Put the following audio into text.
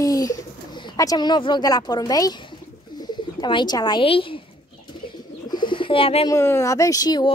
Facem un nou vlog de la porumbei. Suntem aici la ei. Avem și